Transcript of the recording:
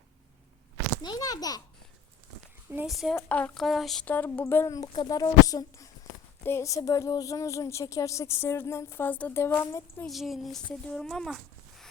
Ne nerede? Neyse arkadaşlar, bu bölüm bu kadar olsun. Değilse böyle uzun uzun çekersek serinin fazla devam etmeyeceğini hissediyorum ama.